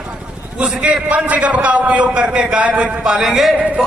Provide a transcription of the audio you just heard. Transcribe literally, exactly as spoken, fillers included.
उसके पंचगव्य का उपयोग करके गाय को पालेंगे तो।